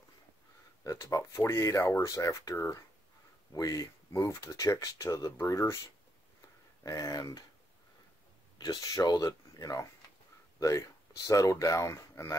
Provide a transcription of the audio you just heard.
That's about 48 hours after we moved the chicks to the brooders, and just show that, you know, they settled down and